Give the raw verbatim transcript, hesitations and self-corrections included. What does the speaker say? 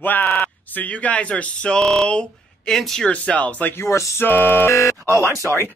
Wow. So you guys are so into yourselves. Like you are so... Oh, I'm sorry.